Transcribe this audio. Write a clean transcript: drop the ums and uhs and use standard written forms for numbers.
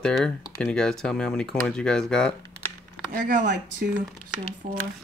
There, can you guys tell me how many coins you guys got? I got like 2 so far.